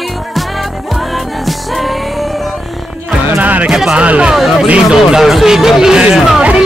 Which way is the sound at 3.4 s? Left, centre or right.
Right.